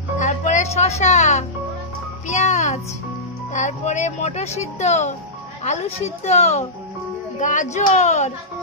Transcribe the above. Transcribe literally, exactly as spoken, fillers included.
তারপরে শসা, পেঁয়াজ, তারপরে মটর সিদ্ধ, আলু সিদ্ধ, গাজর।